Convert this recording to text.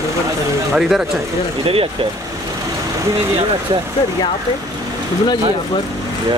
और इधर अच्छा है, इधर ही अच्छा है। अच्छा है सर। यहाँ पे रुबीना जी यहाँ पर।